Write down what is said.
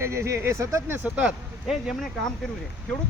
જે છે એ સતત ને સતત એ જેમણે કામ કર્યું છે ખેડૂત.